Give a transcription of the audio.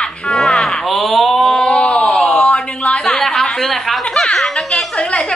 ทค่ะ โอ้ 100 บาท ซื้อเลยครับซื้อเลยครับ น้องเกดซื้อเลยใช่